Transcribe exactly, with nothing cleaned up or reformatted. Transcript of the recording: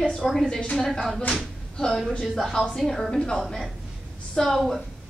Organization that I found was H U D, which is the Housing and Urban Development. So.